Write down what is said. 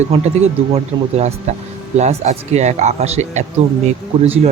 ঘন্টা থেকে 2 ঘন্টার মতো রাস্তা। প্লাস আজকে এক আকাশে এত মেঘ করেছিল।